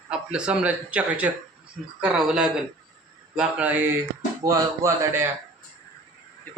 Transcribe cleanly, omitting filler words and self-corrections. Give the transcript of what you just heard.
आपलं समजा चकाचक करावं लागेल. वाकळा हे गोदाड्या.